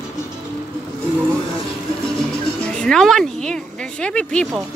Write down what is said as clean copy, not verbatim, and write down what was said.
There's no one here. There should be people.